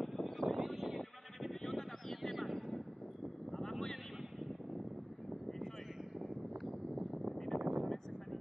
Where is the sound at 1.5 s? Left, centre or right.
Centre.